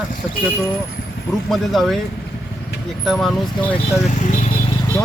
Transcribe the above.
शक्यतो ग्रुपमध्ये जावे, एकटा माणूस किंवा एकटा व्यक्ती किंवा.